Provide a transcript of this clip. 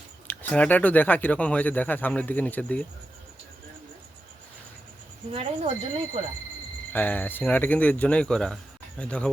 সিঙ্গারাটা একটু দেখা কিরকম হয়েছে, দেখা সামনের দিকে নিচের দিকে। সিঙ্গারাটা কিন্তু ওর জন্যই করা। হ্যাঁ, সিঙ্গারাটা কিন্তু এর জন্যই করা। এই দেখো।